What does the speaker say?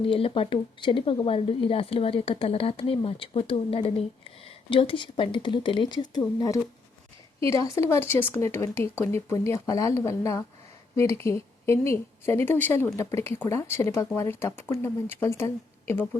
ఏళ్ల పాటు శని భగవానుడు ఈ రాశుల వారి యొక్క తలరాతనే మార్చిపోతూ ఉన్నాడని జ్యోతిష పండితులు తెలియజేస్తూ ఉన్నారు. ఈ రాశుల వారు చేసుకునేటువంటి కొన్ని పుణ్య ఫలాల వలన వీరికి ఎన్ని శని దోషాలు ఉన్నప్పటికీ కూడా శని భగవానుడు తప్పకుండా మంచి ఫలితాలు ఇవ్వబోతున్నారు.